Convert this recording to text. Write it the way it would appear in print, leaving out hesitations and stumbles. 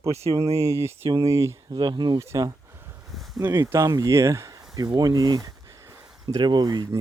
Посівний, їстівний загнувся. Ну і там є півонії древовідні.